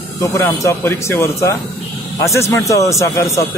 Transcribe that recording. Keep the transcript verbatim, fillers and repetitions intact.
तोपर्यंत आमचा परीक्षेवरचा असेसमेंटचा सहकार.